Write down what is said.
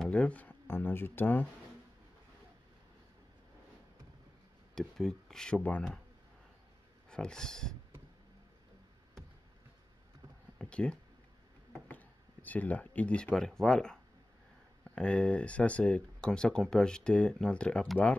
Enlève en ajoutant des show banner false. Ok, c'est là, il disparaît. Voilà. Et ça, c'est comme ça qu'on peut ajouter notre app bar.